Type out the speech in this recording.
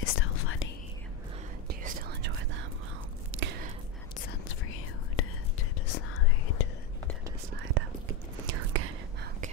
Still funny? Do you still enjoy them? Well, that's for you to decide. To decide. Okay, okay, okay.